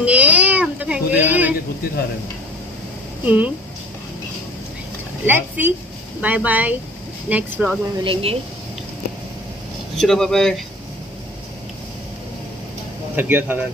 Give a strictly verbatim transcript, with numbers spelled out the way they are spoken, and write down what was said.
हम तो खाएंगे। खुद यहाँ रह के खुद के खा रहे हो। हम्म, let's see, bye bye, next vlog में मिलेंगे। चलो बाय बाय, थक गया खाना।